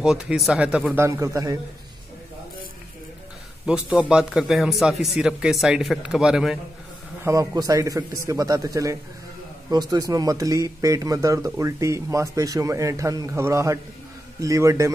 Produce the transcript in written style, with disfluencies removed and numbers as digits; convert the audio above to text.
बहुत ही सहायता प्रदान करता है। दोस्तों अब बात करते हैं हम साफ़ी सिरप के साइड इफ़ेक्ट के बारे में। हम आपको साइड इफ़ेक्ट इसके बताते चलें। दोस्तों इसमें मतली, पेट में दर्द, उल्टी, मांसपेशियों में ऐंठन, घबराहट, लीवर डैमेज।